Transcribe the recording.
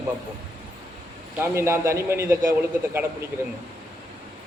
பார்ப்போம். சாமி நான் தனி மனித ஒழுக்கத்தை கடைப்பிடிக்கிறேன்னு.